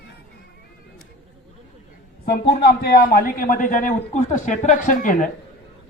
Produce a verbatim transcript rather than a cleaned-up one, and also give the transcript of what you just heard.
संपूर्ण आमच्या या मालिकेमध्ये ज्याने उत्कृष्ट क्षेत्ररक्षण केलंय.